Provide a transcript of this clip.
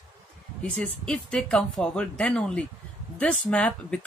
He says, if they come forward, then only this map becomes.